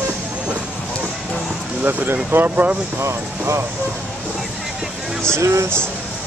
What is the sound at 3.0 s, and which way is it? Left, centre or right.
Speech, right.